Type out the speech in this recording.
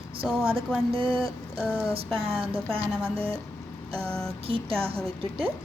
So அதுக்கு வந்து அந்த ஃபேனை வந்து ஹீட்டாக விட்டுட்டு.